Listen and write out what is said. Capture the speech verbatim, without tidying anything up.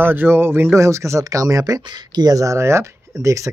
जो विंडो है उसके साथ काम यहाँ पे किया जा रहा है, आप देख सकते।